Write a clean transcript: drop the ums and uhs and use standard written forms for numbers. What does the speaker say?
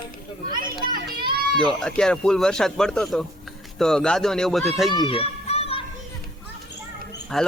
જો અત્યારે ફૂલ વરસાદ પડતો હતો તો ગાદો ને એવું બધું થઈ ગયું છે. હાલો.